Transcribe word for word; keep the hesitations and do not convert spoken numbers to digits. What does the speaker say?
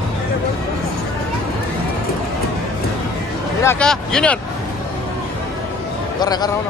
Mira acá, Junior. Corre, agarra uno.